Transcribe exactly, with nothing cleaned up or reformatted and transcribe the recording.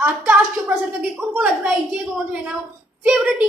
आकाश Chopra sir का कि उनको लग रहा है ये दोनों जो है ना फेवरेट।